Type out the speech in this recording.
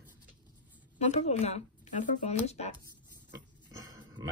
One purple, no. No purple in this pack.